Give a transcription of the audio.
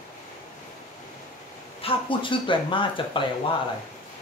ถ้าพูดชื่อ Grandma จะแปลว่าอะไร?